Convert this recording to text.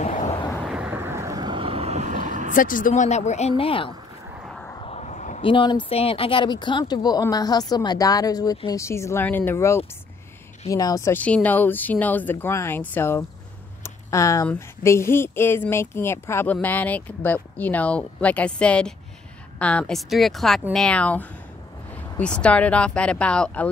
Such as the one that we're in now. You know what I'm saying? I got to be comfortable on my hustle. My daughter's with me. She's learning the ropes, so she knows the grind. So the heat is making it problematic. But, like I said, it's 3 o'clock now. We started off at about